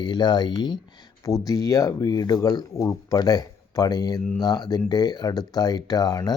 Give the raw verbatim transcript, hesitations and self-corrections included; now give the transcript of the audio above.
ായി പുതിയ വീടുകൾ ഉൾപ്പെടെ പണിയുന്നതിന്റെ അടുത്തായിട്ടാണ്.